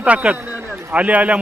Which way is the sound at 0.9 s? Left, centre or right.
Right.